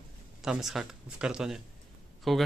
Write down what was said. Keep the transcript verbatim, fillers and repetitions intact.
Tam jest hak w kartonie. Kogo?